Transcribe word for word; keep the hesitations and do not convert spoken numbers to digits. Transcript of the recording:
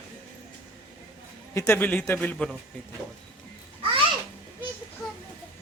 इथं बिल, इथं बिल बनव इथे.